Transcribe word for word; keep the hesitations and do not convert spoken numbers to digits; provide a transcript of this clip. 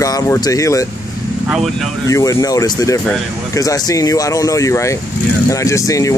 God were to heal it, I would notice. You would notice the difference. Because I seen you, I don't know you, right? Yeah. And I just seen you.